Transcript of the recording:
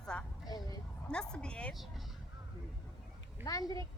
Evet. Nasıl bir ev? Ben direkt